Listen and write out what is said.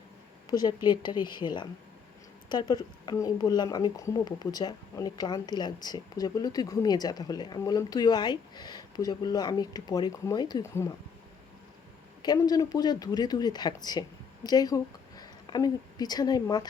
পূজার প্লেটটা রেখে এলাম। তারপর আমি বললাম, আমি ঘুমোবো পূজা, অনেক ক্লান্তি লাগছে। পূজা বললো, তুই ঘুমিয়ে যা তাহলে। আমি বললাম, তুইও আয়। পূজা বললো, আমি একটু পরে ঘুমাই, তুই ঘুমা। কেমন যেন পূজা দূরে দূরে থাকছে। যাই হোক, আমি বিছানায় মাথা